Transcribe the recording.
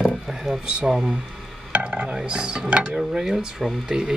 I have some nice linear rails from